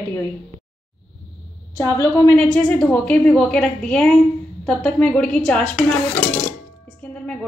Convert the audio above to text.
हुई। चावलों को मैंने अच्छे से धो के भिगो के रख दिया है। तब तक मैं गुड़ की चाश बना लेती हूँ। इसके अंदर मैं गुड़